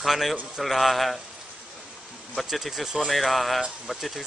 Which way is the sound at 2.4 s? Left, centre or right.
Centre.